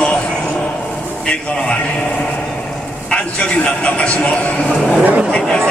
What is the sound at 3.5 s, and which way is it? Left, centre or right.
Music, left.